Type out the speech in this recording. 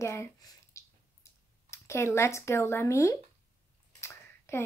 Again. Okay, let's go, Lemmy. Okay.